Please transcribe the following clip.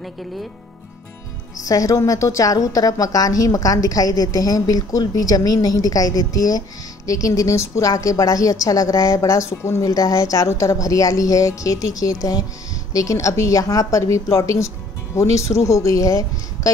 के लिए। शहरों में तो चारों तरफ मकान ही मकान दिखाई देते हैं, बिल्कुल भी ज़मीन नहीं दिखाई देती है। लेकिन दिनेशपुर आके बड़ा ही अच्छा लग रहा है, बड़ा सुकून मिल रहा है। चारों तरफ हरियाली है, खेत ही खेत हैं। लेकिन अभी यहाँ पर भी प्लॉटिंग होनी शुरू हो गई है।